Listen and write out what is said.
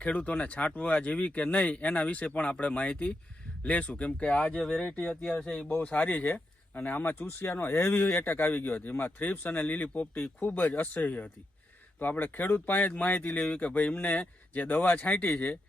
ખેડૂતોને છાંટવા જેવી કે નહીં એના વિશે પણ આપણે માહિતી લેશું. કેમ કે આ જે વેરાયટી અત્યારે છે એ બહુ સારી છે અને આમાં ચૂસિયાનો હેવી એટેક આવી ગયો હતો. એમાં થ્રિપ્સ અને લીલી પોપટી ખૂબ જ અસહ્ય હતી. તો આપણે ખેડૂત પાસે જ માહિતી લેવી કે ભાઈ, એમને જે દવા છાંટી છે.